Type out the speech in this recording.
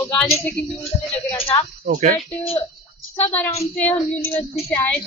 होगा, जैसे कि न्यूज़ में लग रहा था। बट सब आराम से हम यूनिवर्सिटी से आए।